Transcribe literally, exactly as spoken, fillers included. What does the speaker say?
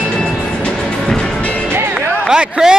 All right, Chris.